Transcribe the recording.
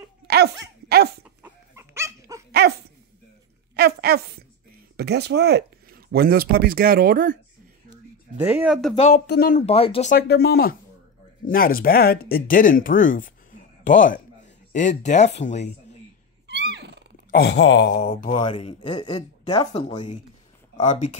F, F, F, F, F. But guess what? When those puppies got older, they developed an underbite just like their mama. Not as bad. It did improve, but it definitely, oh, buddy, it definitely became.